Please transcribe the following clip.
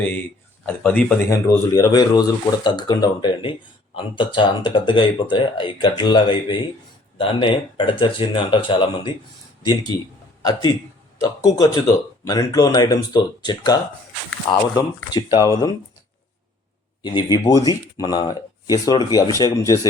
అది 10-15 రోజులు, 20 రోజులు కూడా తగ్గకుండా ఉంటాయండి. అంత పెద్దగా అయిపోతాయి, అవి గడ్డల్లాగా అయిపోయి దాన్నే పెడచర్చింది అంటారు చాలామంది. దీనికి అతి తక్కువ ఖర్చుతో మన ఇంట్లో ఉన్న ఐటమ్స్తో చిట్కా ఆవదం, చిట్టావదం, ఇది విభూది, మన ఈశ్వరుడికి అభిషేకం చేసే.